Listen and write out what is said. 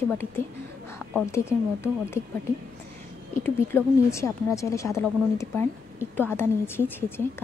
বাটিতে অর্ধেকের মতো, অর্ধেক বাটি। একটু বিট লবণ নিয়েছি, আপনারা চাইলে সাদা লবণও নিতে পারেন। একটু আদা নিয়েছি ছেঁচে।